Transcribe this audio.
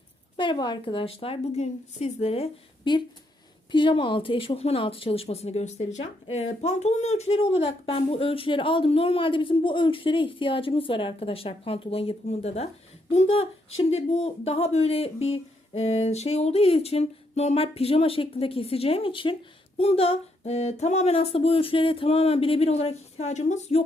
Merhaba arkadaşlar. Bugün sizlere bir pijama altı, eşofman altı çalışmasını göstereceğim. Pantolon ölçüleri olarak ben bu ölçüleri aldım. Normalde bizim bu ölçülere ihtiyacımız var arkadaşlar pantolon yapımında da. Bunda şimdi bu daha böyle bir şey olduğu için normal pijama şeklinde keseceğim için bunda tamamen aslında bu ölçülere tamamen birebir olarak ihtiyacımız yok.